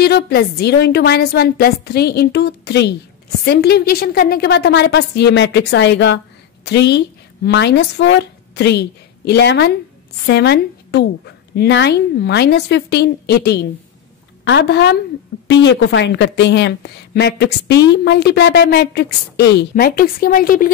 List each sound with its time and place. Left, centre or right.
0.0 s a woman's voice: left